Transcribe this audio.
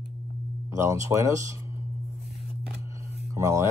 Valanciunas, Carmelo.